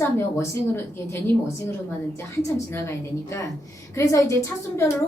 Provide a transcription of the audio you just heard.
하면 워싱으로 이게 데님 워싱으로만 이제 한참 지나가야 되니까 그래서 이제 차순별로.